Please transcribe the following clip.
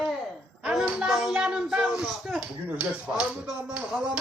Hanımların yanında uçtu. Bugün özel sipariş. Armudan'dan halam.